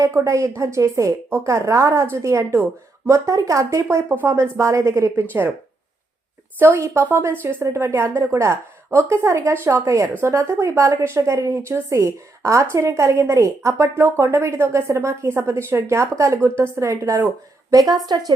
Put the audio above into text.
లేకుండా యుద్ధం చేసే ఒక రారాజుది అంటూ మొత్తానికి అద్దరిపోయే పర్ఫార్మెన్స్ బాలయ్య దగ్గర ఇప్పించారు. సో ఈ పర్ఫార్మెన్స్ చూసినటువంటి అందరూ కూడా ఒక్కసారిగా షాక్ అయ్యారు. సో నందమూరి బాలకృష్ణ గారిని చూసి ఆశ్చర్యం కలిగిందని, అప్పట్లో కొండవీటి దొంగ సినిమాకి సంబంధించిన జ్ఞాపకాలు గుర్తొస్తున్నాయంటున్నారు మెగాస్టార్.